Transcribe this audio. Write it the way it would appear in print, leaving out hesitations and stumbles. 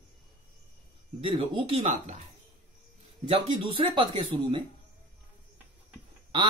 दीर्घ ऊ की मात्रा है, जबकि दूसरे पद के शुरू में आ।